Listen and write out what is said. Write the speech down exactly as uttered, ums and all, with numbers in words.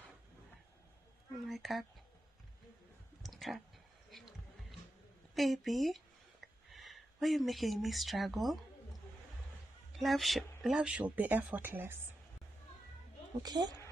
Wake up. Wake up. Baby, why are you making me struggle? Love should, love should be effortless. Okay?